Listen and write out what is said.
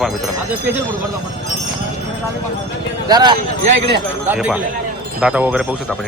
पहा मित्रांनो. Special photo काढतो आपण. जरा या इकडे. हे पहा, दाता वगैरे पाहू शकता आपण.